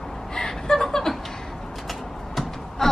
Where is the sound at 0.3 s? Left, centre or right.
Centre.